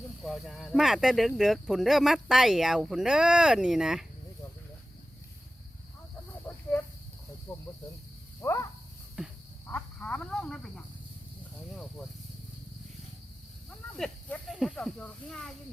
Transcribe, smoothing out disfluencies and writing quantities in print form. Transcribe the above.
มาแต่เด็กๆ ผุนเด้อ มาไต่เอาผุนเด้อนี่นะ เอาทำไมบ่เจ็บ ข่อยก้มบ่ถึง โอ้ ตัดขามันลงได้เป็นหยัง ขาเงาปวด มันนั่นเจ็บไปเฮ็ดดอกเดียวง่ายอยู่